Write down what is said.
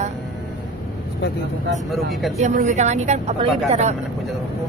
Seperti itu. Merugikan. Ya merugikan lagi kan, apalagi bicara menempuh jalur hukum.